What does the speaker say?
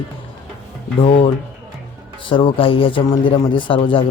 ढोल सर्व काही याच्या मंदिरामध्ये सर्व जागरण.